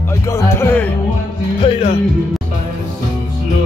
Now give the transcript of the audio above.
I gotta pay. Peter.